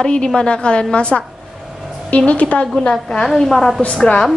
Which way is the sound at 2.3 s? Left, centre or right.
Left.